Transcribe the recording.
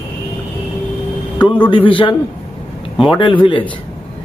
Tundu division, model village.